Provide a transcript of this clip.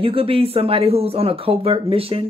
You could be somebody who's on a covert mission.